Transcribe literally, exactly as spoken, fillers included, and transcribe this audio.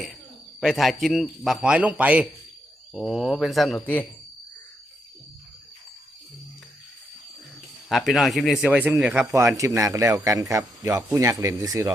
ไปถ่ายกินบักหอยลงไป โอ้เป็นสั้นหนตี ครับพี่น้องคลิปนี้เสียไว้ซิมเนี่ยครับพออันคลิปหน้าก็แล้วกันครับหยอกกู้ยักเล่นซื้อๆดอก